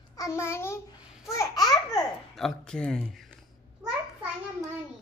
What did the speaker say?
A money forever. Okay. Let's find a money.